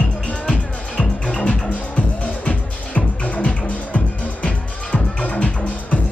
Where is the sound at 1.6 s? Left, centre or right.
Left.